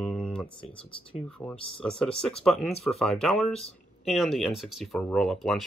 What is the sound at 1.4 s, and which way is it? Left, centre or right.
Speech, centre.